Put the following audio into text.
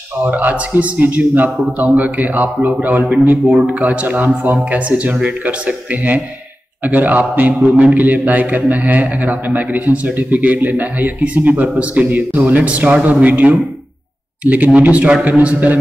और आज की इस वीडियो में आपको बताऊंगा कि आप लोग रावलपिंडी बोर्ड का चालान फॉर्म कैसे जनरेट कर सकते हैं। अगर आपने इम्प्रूवमेंट के लिए अप्लाई करना है, अगर आपने माइग्रेशन सर्टिफिकेट लेना है या किसी भी पर्पज़ के लिए। तो let's start our video. लेकिन वीडियो स्टार्ट करने से पहले।